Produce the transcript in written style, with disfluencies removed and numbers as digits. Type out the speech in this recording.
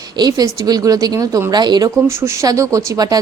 এই ফেস্টিভ্যালগুলোতে কিন্তু তোমরা এরকম সুস্বাদু কচিপাটা।